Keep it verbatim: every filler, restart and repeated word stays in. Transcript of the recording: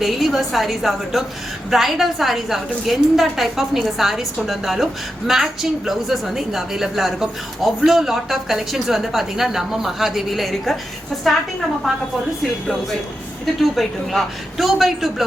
Daily வேர் சாரீஸ் ஆகட்டும், bridal saris ஆகட்டும், எந்த டைப் ஆஃப் நீங்கள் சாரீஸ் கொண்டு வந்தாலும் மேட்சிங் ப்ளவுசஸ் வந்து இங்கே அவைலபிளாக இருக்கும். அவ்வளோ lot of collections வந்து பார்த்தீங்கன்னா நம்ம மகாதேவியில் இருக்கு. ஸோ ஸ்டார்டிங் நம்ம பார்க்க போகிறது சில்க் ப்ளவுஸ். இது two by டூங்களா? Two by two.